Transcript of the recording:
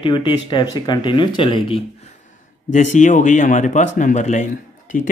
Activity इस type से continue चलेगी। जैसे ये हो गई हमारे पास नंबर लाइन, ठीक है।